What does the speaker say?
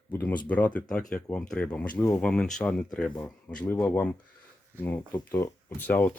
Будемо збирати так, як вам треба. Можливо, вам інша не треба. Можливо, вам, ну, тобто, оця от.